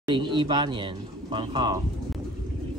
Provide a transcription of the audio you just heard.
2018年环号。